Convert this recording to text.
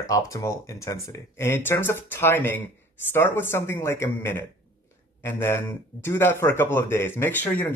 Optimal intensity. And in terms of timing, start with something like a minute and then do that for a couple of days. Make sure you don't